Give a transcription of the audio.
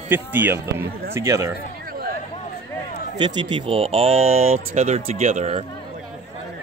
50 of them together. 50 people all tethered together.